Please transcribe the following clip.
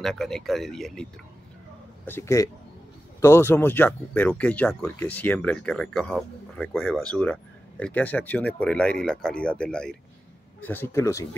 Una caneca de 10 litros. Así que todos somos Yaku, pero ¿qué es Yaku? El que siembra, el que recoge basura, el que hace acciones por el aire y la calidad del aire. Es así que los invito.